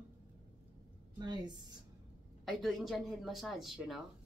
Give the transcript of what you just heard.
Nice. I do Indian head massage.